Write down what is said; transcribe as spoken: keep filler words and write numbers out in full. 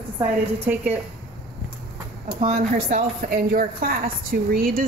Decided to take it upon herself and your class to redesign.